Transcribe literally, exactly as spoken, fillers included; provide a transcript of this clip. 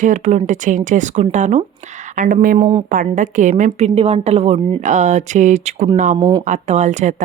చేర్పులు ఉంటే చేంజ్ చేసుకుంటాను. అండ్ మేము పండగకి ఏమేమి పిండి వంటలు వం చేయించుకున్నాము అత్త వాళ్ళ చేత.